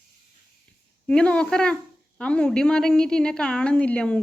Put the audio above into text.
ഇങ്ങ നോക്കറാ, ആ മുടി മറങ്ങിയിട്ട് എന്നെ കാണുന്നില്ല.